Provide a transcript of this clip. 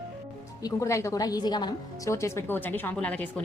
ఈ కుంకుడుకాయలతో కూడా ఈజీగా మనం స్టోర్ చేసి పెట్టుకోవచ్చు అండి, షాంపూ లాగా చేసుకొని.